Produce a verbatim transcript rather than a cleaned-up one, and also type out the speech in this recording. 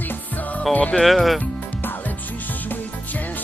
Sobie. Ale przyszły.